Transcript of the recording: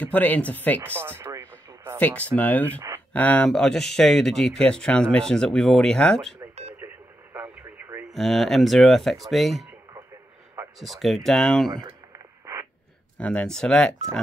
Could put it into fixed mode. I'll just show you the GPS transmissions that we've already had. M0FXB. Just go down and then select.